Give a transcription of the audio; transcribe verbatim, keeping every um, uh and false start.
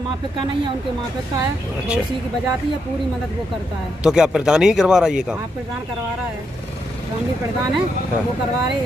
माफिक का नहीं है, उनके माफिक का है। अच्छा। वो उसी की बजाती है, पूरी मदद वो करता है। तो क्या प्रधान ही करवा रहा है ये काम? हाँ, प्रधान करवा रहा है, रामवीर प्रधान है। हाँ। वो करवा रहे।